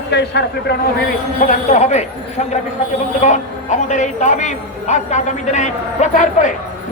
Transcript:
এই স্মারকলিপির অনুমতি প্রদান করা হবে। সংগ্রামী সাথী বন্ধুগণ, আমাদের এই দাবি আজকে আগামী দিনে প্রচার করে।